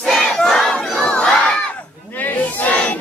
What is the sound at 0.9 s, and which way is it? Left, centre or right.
Crowd, centre.